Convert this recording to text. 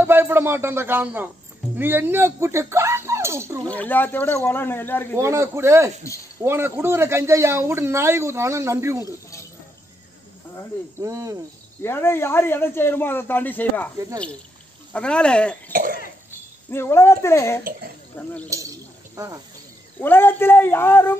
பயப்பட மாட்டோம் அந்த காந்தம். நீ என்ன குட்டி காந்தம் விட்டுருவோம். எல்லாத்த விட உலகம் எல்லாருக்கும் ஓன குடுக்குற கஞ்சை என் வீடு நாய்க்கு ஊத்துனாலும் நன்றி உண்டு. எதை யாரு எதை செய்யணுமோ அதை தாண்டி செய்வா. என்னது? அதனால நீ உலகத்திலே யாரும்.